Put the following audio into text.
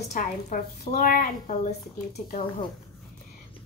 It's time for Flora and Felicity to go home.